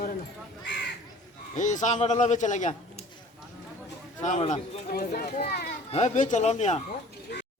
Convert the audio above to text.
এই সামড়া বেচে লাগিয়া সামড়া। হ্যাঁ, বেচে লো মিয়া।